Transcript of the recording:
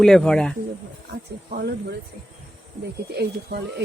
ফুলে ভরা। ফুলে ভরা আছে, ফলও ধরেছে দেখেছি। এই যে ফল।